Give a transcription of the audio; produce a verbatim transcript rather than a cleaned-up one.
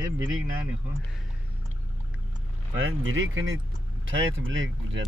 بریک ننی خب باید بریک کنی تایت بلیک.